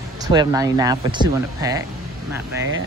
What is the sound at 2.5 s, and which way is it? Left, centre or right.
Speech, right.